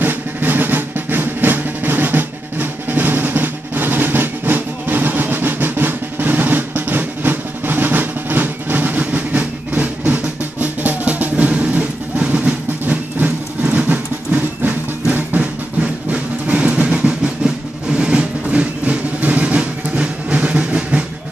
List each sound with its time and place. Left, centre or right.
0.0 s drum: right
15.8 s music: right